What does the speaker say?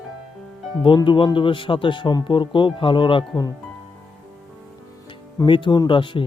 বন্ধুবান্ধবের সাথে সম্পর্ক ভালো রাখুন। মিথুন রাশি।